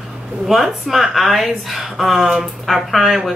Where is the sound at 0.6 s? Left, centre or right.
Centre.